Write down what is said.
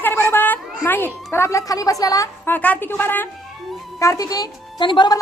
का रे बरोबर? नाही. तर आपल्या खाली बसलेला हा, कार्तिकी उभा राहा. कार्तिकी, त्यांनी बरोबर.